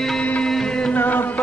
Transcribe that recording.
ना।